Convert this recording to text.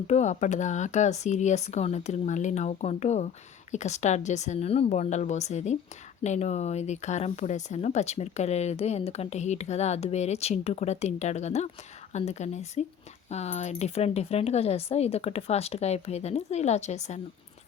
అప్పటిదాకా సీరియస్గా ఉన్న తిరిగి మళ్ళీ నవ్వుకుంటూ ఇక స్టార్ట్ చేశాను బొండాలు పోసేది. నేను ఇది కారం పొడి వేసాను, పచ్చిమిరపకాయలు లేదు, ఎందుకంటే హీట్ కదా, అది వేరే, చింటూ కూడా తింటాడు కదా, అందుకనేసి డిఫరెంట్ డిఫరెంట్గా చేస్తా. ఇదొకటి ఫాస్ట్గా అయిపోయేదని ఇలా చేశాను.